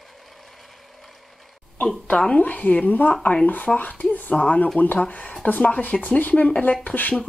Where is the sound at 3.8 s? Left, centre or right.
Left.